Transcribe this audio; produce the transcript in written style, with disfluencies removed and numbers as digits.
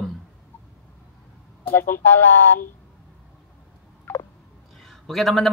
Waalaikumsalam. Oke, teman-teman.